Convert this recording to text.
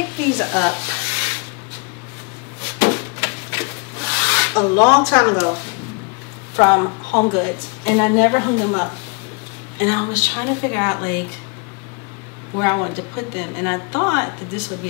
Picked these up a long time ago from HomeGoods, and I never hung them up. And I was trying to figure out like where I wanted to put them, and I thought that this would be